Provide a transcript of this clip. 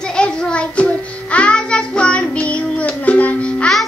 The Israelites would. I just want to be with my God. I